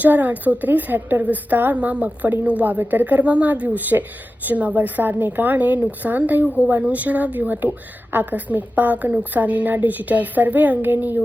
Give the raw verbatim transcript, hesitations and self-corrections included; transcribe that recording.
હજાર આઠસો ત્રીસ હેક્ટર વિસ્તારમાં મગફળીનું વાવેતર કરવામાં આવ્યું છે, જેમાં વરસાદને કારણે નુકસાન થયું હોવાનું જણાવ્યું હતું. આકસ્મિક પાક નુકસાનીના ડિજિટલ સર્વે અંગેની.